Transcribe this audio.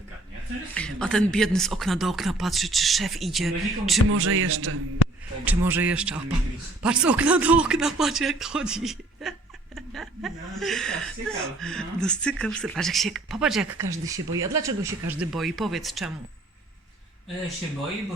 A ten biedny z okna do okna patrzy, czy szef idzie, czy może jeszcze. Czy może jeszcze. O, patrz z okna do okna, patrz, jak chodzi. No, ciekaw, ciekaw. No. No stykam, popatrz, jak każdy się boi. A dlaczego się każdy boi? Powiedz czemu. Się boi, bo